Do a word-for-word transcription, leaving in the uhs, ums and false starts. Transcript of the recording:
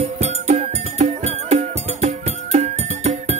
(no speech)